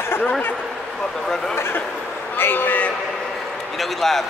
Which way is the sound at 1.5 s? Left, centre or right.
Left.